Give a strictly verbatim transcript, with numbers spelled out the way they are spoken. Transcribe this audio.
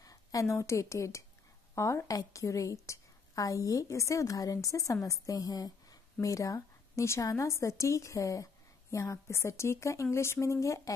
Annotated और accurate. आइए इसे उदाहरण से समझते हैं। मेरा निशाना सटीक है। यहाँ पे सटीक का इंग्लिश मीनिंग है।